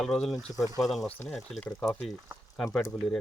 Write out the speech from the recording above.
చాలా రోజుల నుంచి ప్రతిపాదనలు వస్తున్నాయి. యాక్చువల్లీ ఇక్కడ coffee compatible area.